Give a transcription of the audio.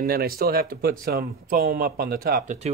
And then I still have to put some foam up on the top, the 2